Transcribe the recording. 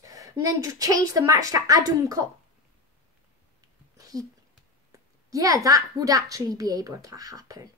And then just change the match to Adam Cole. Yeah, that would actually be able to happen.